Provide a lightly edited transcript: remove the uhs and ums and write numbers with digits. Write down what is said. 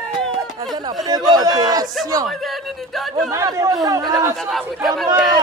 Aza na poto opération.